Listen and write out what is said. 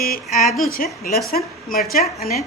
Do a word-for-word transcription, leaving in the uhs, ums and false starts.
આદું છે, લસણ, મરચાં અને.